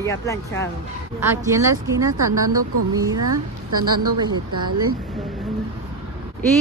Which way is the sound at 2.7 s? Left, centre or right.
Right.